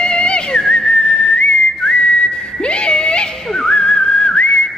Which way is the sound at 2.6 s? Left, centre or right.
Left.